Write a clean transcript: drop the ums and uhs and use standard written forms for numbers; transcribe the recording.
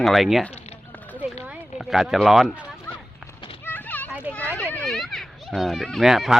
อะไรเงี้ย เด็กน้อย อากาศจะร้อน ถ่ายเด็กน้อยเด็กดิ เนี่ยพา